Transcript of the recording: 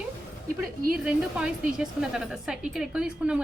ఇప్పుడు ఈ రెండు పాయింట్స్ తీసేసుకున్న తర్వాత ఇక్కడ ఎక్కువ తీసుకున్నాం.